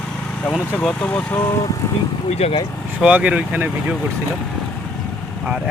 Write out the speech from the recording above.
তেমন হচ্ছে গত বছর ঠিক ওই জায়গায় সোহাগের ওইখানে ভিডিও করছিলাম। আর